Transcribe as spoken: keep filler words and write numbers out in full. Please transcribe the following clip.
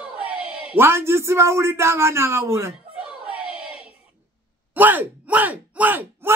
Wangi sibawulidde abaana ababula. Mwe, mwe, mwe, mwe.